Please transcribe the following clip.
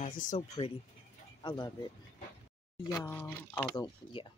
Guys, it's so pretty. I love it. Y'all, although, yeah.